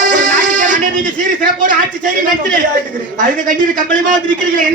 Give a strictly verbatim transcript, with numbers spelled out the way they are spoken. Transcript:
ஒரு நாட்டுக்கே மன்னர் நீங்க சீரி சிறப்போடு ஆட்சி செய்ய நினைக்கிறேன். அழுத கண்ணீர் கம்பளிமா வந்து நிக்கிறீங்களே.